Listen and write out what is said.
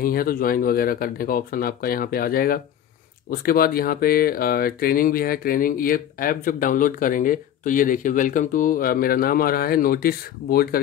है तो ज्वाइन वगैरह करने का ऑप्शन आपका यहाँ पे आ जाएगा। उसके बाद यहाँ पे ट्रेनिंग भी है। ट्रेनिंग ये ऐप जब डाउनलोड करेंगे तो ये देखिए welcome to मेरा नाम आ रहा है, नोटिस बोर्ड।